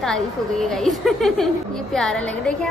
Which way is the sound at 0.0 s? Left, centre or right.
Centre.